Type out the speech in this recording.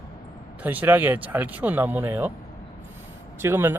튼실하게 잘 키운 나무네요. 지금은.